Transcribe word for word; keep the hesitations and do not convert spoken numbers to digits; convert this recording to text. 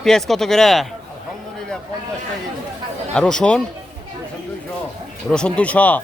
পেঁয়াজ কত করে? আর রসুন? রসুন দুইশো।